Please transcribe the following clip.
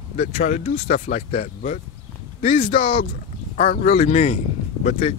that try to do stuff like that. But these dogs aren't really mean, but they